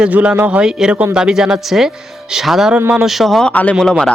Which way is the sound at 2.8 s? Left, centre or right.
Right.